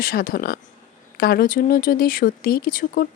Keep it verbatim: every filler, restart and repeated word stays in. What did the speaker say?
সাধনা। কারো জন্য যদি সত্যিই কিছু করতে।